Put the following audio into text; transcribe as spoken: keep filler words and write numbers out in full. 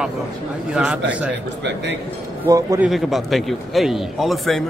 You know, I have to say. Respect. Thank you. Well, what do you think about? Thank you. Hey. Hall of Famer.